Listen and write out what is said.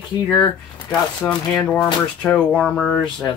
Heater, got some hand warmers, toe warmers, and